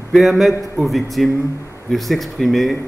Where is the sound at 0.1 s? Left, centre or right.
Centre.